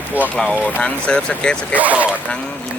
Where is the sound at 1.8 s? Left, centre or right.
Right.